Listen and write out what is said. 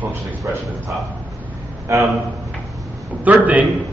Function expression at the top. Third thing.